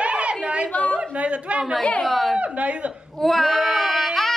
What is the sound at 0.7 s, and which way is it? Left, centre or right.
Speech, left.